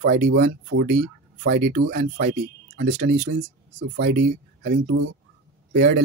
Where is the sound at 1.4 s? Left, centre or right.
Right.